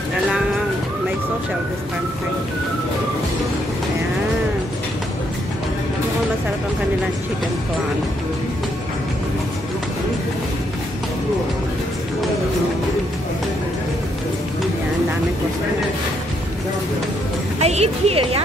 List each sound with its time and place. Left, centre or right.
17.6 s speech: right